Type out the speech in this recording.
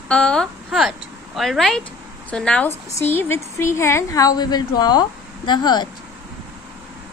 A heart. Alright. So now see with free hand how we will draw the heart.